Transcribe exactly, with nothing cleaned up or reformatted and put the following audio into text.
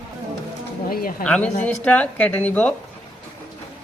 আমি জিনিসটা কেটে নিব।